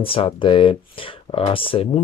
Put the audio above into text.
De a se